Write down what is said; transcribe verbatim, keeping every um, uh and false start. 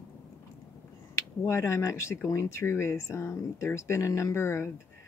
What I'm actually going through is um, there's been a number of